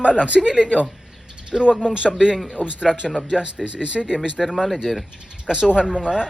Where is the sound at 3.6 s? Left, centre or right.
Right.